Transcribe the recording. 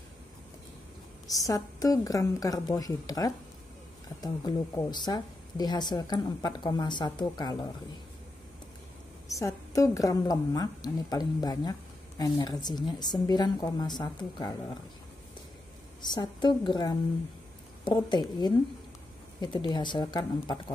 1 gram karbohidrat atau glukosa dihasilkan 4,1 kalori. 1 gram lemak, ini paling banyak energinya, 9,1 kalori. 1 gram protein itu dihasilkan 4,1.